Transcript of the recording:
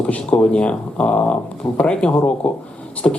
Започатковані попереднього року. З таких